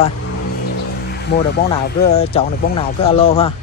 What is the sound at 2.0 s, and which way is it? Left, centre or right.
Speech, centre.